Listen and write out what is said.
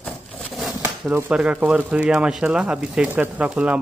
चलो ऊपर का कवर खुल गया माशाल्लाह। अभी साइड का थोड़ा खुलना।